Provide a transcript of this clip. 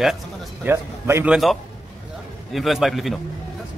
Yeah. By influence of? Influenced by Filipino.